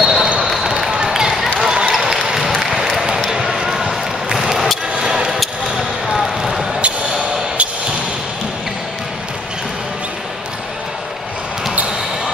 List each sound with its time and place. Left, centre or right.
0.0 s basketball bounce: centre
0.9 s basketball bounce: centre
1.6 s a sound: centre
5.4 s basketball bounce: centre